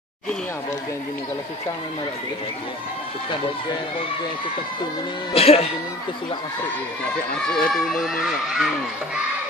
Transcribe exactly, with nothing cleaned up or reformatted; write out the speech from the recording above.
Gini lah bahagian gini, kalau sukang memang tak ada. Sukang bahagian bahagian sukang tu ni, gini kita surat masuk je. Nak siap masuk tu rumah-rumah ni. Hmm.